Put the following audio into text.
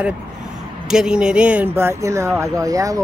Getting it in, but you know, I go, yeah, well,